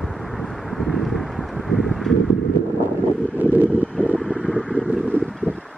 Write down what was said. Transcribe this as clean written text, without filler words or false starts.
(no speech)